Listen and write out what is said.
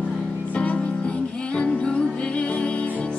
Everything I know this.